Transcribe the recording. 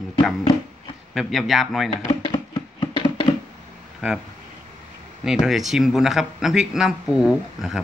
ตำแบบหยาบๆ หน่อยนะครับ ครับ นี่เราจะชิมดูนะครับ น้ำพริกน้ำปูนะครับ